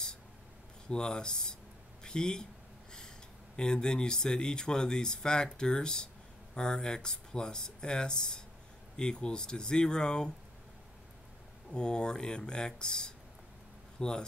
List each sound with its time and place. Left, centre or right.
0.8 s speech: centre
3.5 s speech: centre
11.7 s speech: centre